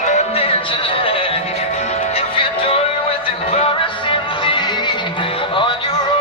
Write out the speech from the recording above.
If you're done with embarrassing me on your